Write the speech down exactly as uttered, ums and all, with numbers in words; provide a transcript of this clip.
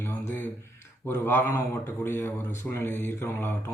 இல்லை வந்து ஒரு வாகனம் ஓட்டக்கூடிய ஒரு சூழ்நிலை இருக்கிறவங்களாகட்டும்.